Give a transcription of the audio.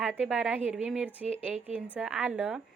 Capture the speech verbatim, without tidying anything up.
दहा ते बारा हिरवी मिरची, एक इंच आलं.